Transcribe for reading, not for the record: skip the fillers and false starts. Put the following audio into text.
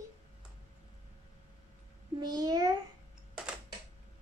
Mir.